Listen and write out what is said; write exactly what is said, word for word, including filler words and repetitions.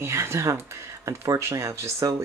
And um, unfortunately, I was just so